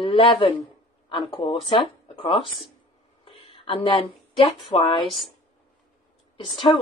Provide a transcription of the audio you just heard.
11 1/4 across, and then depth wise it's